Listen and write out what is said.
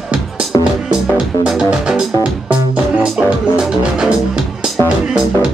(no speech)